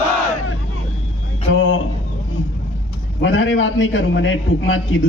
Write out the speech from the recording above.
તો વધારે વાત નહીં કરું, મને ટૂંકમાં જ કીધું.